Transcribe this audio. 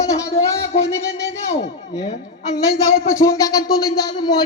હાડો, કોઈને લઈને નહીં જાઉં. એમ? અને લઈને જાવ પછી સોન કાકા તું લઈને જાવ.